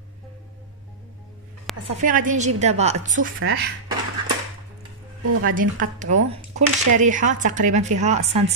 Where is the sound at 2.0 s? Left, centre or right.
Centre.